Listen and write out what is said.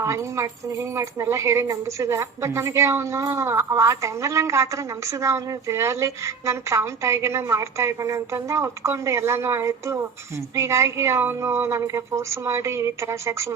ಹಂಗ್ ಮಾಡ್ತೀನಿ, ಹಿಂಗ್ ಮಾಡ್ತೀನಿ ಎಲ್ಲ ಹೇಳಿ ನಂಬಿಸಿದ. ಬಟ್ ನನಗೆ ಅವನು ಆ ಟೈಮ್ನಲ್ಲಿ ನಂಗೆ ಆತರ ನಂಬಿಸಿದ. ಅವನು ರಿಯಲಿ ನನ್ ಪ್ರಾಮ್ ತಾಯಿಗೆನ ಮಾಡ್ತಾ ಇದ್ದಾನೆ ಅಂತಂದ ಒಪ್ಕೊಂಡು ಎಲ್ಲಾನು ಆಯ್ತು. ಹೀಗಾಗಿ ಅವನು ನನ್ಗೆ ಫೋರ್ಸ್ ಮಾಡಿ ಈ ತರ ಸೆಕ್ಸ್.